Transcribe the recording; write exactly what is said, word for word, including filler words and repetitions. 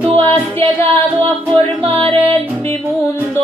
Tú has llegado a formar en mi mundo.